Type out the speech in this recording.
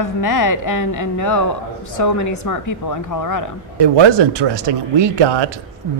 I've met and know so many smart people in Colorado. It was interesting. We got